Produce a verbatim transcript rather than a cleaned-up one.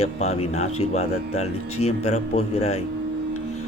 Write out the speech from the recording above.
அப்பாவின் ஆசீர்வாதத்தால் நிச்சயம் பெறப்போகிறாய்.